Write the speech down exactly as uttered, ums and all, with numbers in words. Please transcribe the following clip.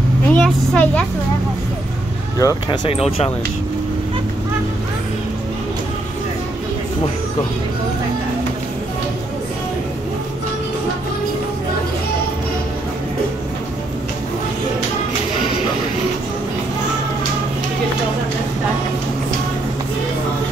And he has to say yes whatever I say. Yup, can't say no challenge. Come on, go.